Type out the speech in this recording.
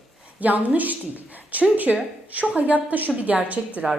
Yanlış değil. Çünkü şu hayatta şu bir gerçektir.